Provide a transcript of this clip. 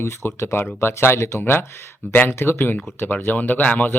Use করতে পারো, বা চাইলে তোমরা ব্যাংক থেকেও পেমেন্ট করতে পারো। যেমন দেখো, অ্যামাজন।